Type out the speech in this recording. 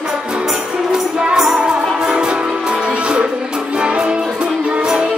ถึงยาว จะอยู่ไหมไหม